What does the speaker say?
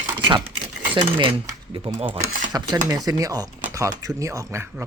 สับเส้น main เดี๋ยวผมออกก่อน สับเส้น main เส้นนี้ออก ถอดชุดนี้ออกนะเรา